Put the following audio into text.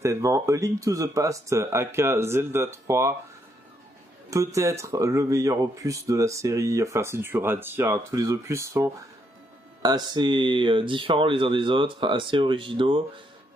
Certainement A Link to the Past, aka Zelda 3, peut-être le meilleur opus de la série, enfin c'est dur à dire, hein, tous les opus sont assez différents les uns des autres, assez originaux.